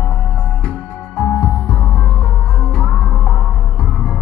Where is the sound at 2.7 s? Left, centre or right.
Centre.